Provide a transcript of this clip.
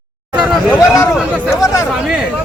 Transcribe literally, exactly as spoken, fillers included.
ఎవరు? ఎవరు?